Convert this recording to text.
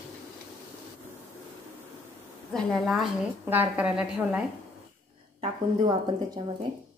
झालेला आहे, गार करायला ठेवलाय. टाकून देऊ आपण त्याच्यामध्ये.